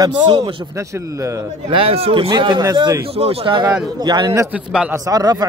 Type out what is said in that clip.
السوق ما شفناش لا، السوق كمية الناس دي. السوق اشتغل. يعني الناس تتبع الأسعار رفعت.